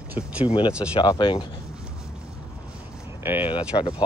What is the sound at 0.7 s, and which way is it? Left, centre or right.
Speech, centre.